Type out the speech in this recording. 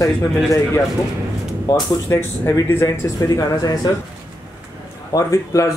Size में मिल जाएगी आपको। और कुछ next heavy design इसमें दिखाना चाहें सर, और विद प्लाजो।